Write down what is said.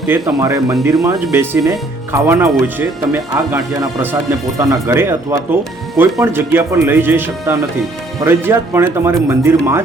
તે તમારે મંદિરમાં જ બેસીને ખાવાના હોય છે. તમે આ ગાંઠિયાના પ્રસાદને પોતાના ઘરે અથવા તો કોઈ પણ જગ્યા પર લઈ જઈ શકતા નથી. ફરજિયાતપણે તમારે મંદિરમાં જ.